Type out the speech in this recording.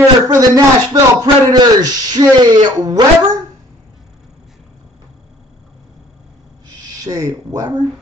Here for the Nashville Predators, Shea Weber. Shea Weber.